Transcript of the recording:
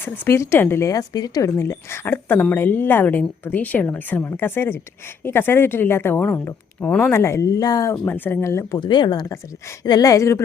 Spirit കണ്ടില്ലേ? ആ spirit വിടുന്നില്ല. അടുത്ത നമ്മുടെ എല്ലാവരുടെയും പ്രതീക്ഷയുള്ള മത്സരമാണ് കസേര ചുറ്റൽ. ഈ കസേര ചുറ്റലില്ലാത്ത ഓണമുണ്ടോ? ഓണമെന്നല്ല, എല്ലാ മത്സരങ്ങളിലും പൊതുവേ ഉള്ളതാണ് കസേര ചുറ്റൽ. ഇതെല്ലാ ഏജ് ഗ്രൂപ്പിലും.